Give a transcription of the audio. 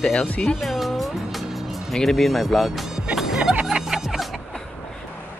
The Elsie? Hello. You're gonna be in my vlog.